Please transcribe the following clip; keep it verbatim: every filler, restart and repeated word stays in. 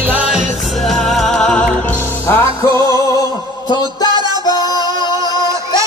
הכל תודה רבה.